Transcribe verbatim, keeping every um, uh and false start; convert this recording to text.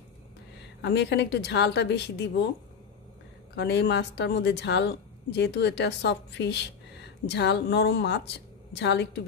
আমি এখানে একটু ঝালটা বেশি দিব, কারণ এই মাছটার মধ্যে ঝাল, যেহেতু এটা সফট ফিশ, ঝাল নরম মাছ, ঝাল একটু।